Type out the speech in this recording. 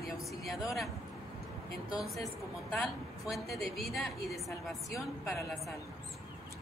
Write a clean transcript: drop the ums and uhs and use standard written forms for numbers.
Auxiliadora. Entonces, como tal, fuente de vida y de salvación para las almas.